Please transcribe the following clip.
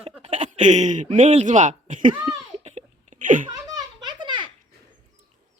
నువ్వు పిలుచువా.